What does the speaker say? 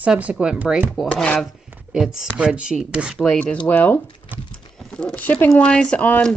Subsequent break will have its spreadsheet displayed as well. Shipping wise on